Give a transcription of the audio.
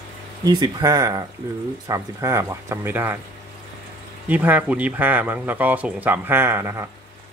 25 หรือ 35 วะจำไม่ได้ 25คูณ25 มั้งแล้วก็สูง 35 นะฮะ